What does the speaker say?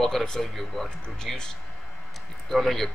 What kind of song you want to produce. You turn on your